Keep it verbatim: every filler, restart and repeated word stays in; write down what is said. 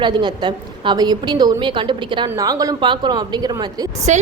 அத்தை, அவள் எப்படி இந்த உண்மையை கண்டுபிடிக்கிறான் நாங்களும் பார்க்குறோம் அப்படிங்கிற மாதிரி. செல்.